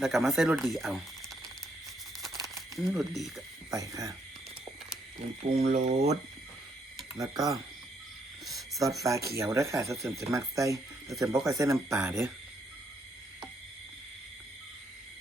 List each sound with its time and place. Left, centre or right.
0.0 s speech: centre
2.2 s crumpling: centre
2.7 s speech: centre
3.7 s speech: centre
5.5 s speech: right
7.2 s speech: centre
8.4 s a sound: centre
8.8 s speech: centre